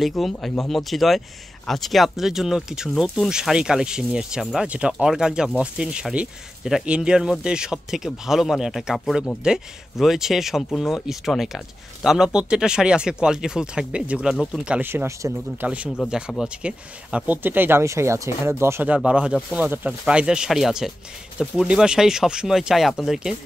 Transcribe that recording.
আলাইকুম, আমি মোহাম্মদ হৃদয়। আজকে আপনাদের জন্য কিছু নতুন শাড়ি কালেকশন নিয়ে এসেছি আমরা, যেটা অর্গানজা মসলিন শাড়ি, যেটা ইন্ডিয়ার মধ্যে সবথেকে ভালো মানের একটা কাপড়ের মধ্যে রয়েছে, সম্পূর্ণ স্টোনের কাজ। তো আমরা প্রত্যেকটা শাড়ি আজকে কোয়ালিটিফুল থাকবে, যেগুলো নতুন কালেকশন আসছে, নতুন কালেকশনগুলো দেখাবো আজকে। আর প্রত্যেকটাই দামি শাড়ি আছে, এখানে 10,000, 12,000, 15,000 টাকার প্রাইজের শাড়ি আছে। তো পূর্ণিমা শাড়ি সবসময় চাই আপনাদেরকে।